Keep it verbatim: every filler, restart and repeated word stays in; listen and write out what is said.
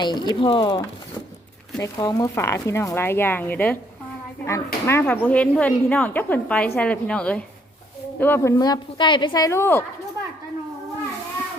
อีพ่อ ได้ของเมื่อฝาพี่น้องหลายอย่างอยู่เด้อ อันมาค่ะบ่เห็นเพิ่นพี่น้องจักเพิ่นไปใช่เลยพี่น้องเอ้ย หรือว่าเพิ่นเมื่อผู้ใกล้ไปใส่ลูก เมื่อบาทตะนอน